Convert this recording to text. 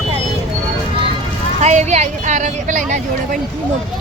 હા, એવી આવી આરવી પેલા એના જોડે પણ મોટી.